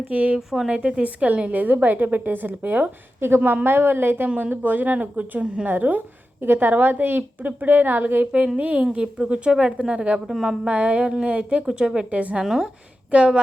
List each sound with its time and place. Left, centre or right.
0.1 s a woman's voice: right
0.3 s a woman's voice: centre
0.7 s a woman's voice: right
3.2 s a woman's voice: right
8.5 s a woman's voice: right
10.2 s a woman's voice: centre
10.7 s a woman's voice: right
12.4 s a woman's voice: centre
13.1 s speech: right